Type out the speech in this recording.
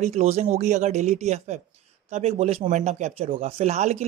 Closing होगी अगर daily TF है तब एक bullish momentum capture होगा। फिलहाल के।